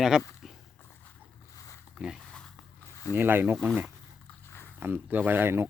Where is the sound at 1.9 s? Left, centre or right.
Centre.